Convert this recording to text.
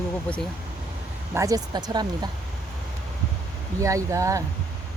이거 보세요. 마제스타 철화입니다. 이 아이가.